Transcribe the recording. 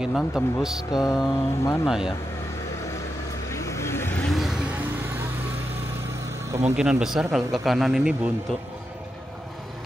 Kemungkinan tembus ke mana ya? Kemungkinan besar kalau ke kanan ini buntu.